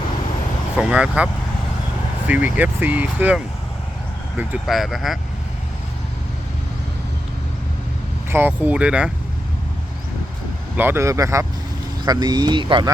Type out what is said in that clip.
ส่งงานครับ Civic FC เครื่อง 1.8 นะฮะ ท่อคู่ด้วยนะ ล้อเดิมนะครับ คันนี้ก่อนหน้า